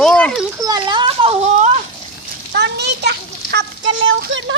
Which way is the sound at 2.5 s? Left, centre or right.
Right.